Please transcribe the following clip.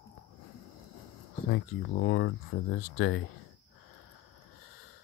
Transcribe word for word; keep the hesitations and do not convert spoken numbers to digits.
Thank you, Lord, for this day.